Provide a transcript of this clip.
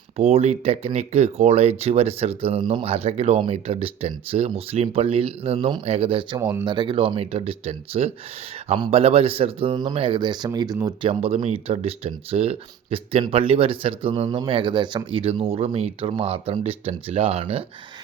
Polytechnic college പരിസരത്ത് നിന്നും 1/2 kilometre distance, മുസ്ലിം പള്ളിയിൽ നിന്നും ഏകദേശം 1.5 കിലോമീറ്റർ ഡിസ്റ്റൻസ്, അമ്പല പരിസരത്ത് നിന്നും ഏകദേശം 250 മീറ്റർ ഡിസ്റ്റൻസ്, ക്രിസ്ത്യൻ പള്ളി പരിസരത്ത് നിന്നും ഏകദേശം 200 മീറ്റർ മാത്രം ഡിസ്റ്റൻസിലാണ്.